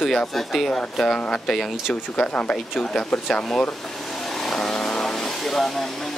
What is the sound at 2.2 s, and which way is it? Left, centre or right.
Speech, left.